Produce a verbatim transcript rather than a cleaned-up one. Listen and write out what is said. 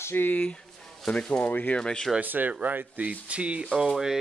Let me come over here and make sure I say it right. The T O A.